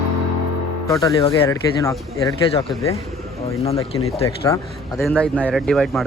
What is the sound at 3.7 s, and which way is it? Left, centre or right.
Speech, left.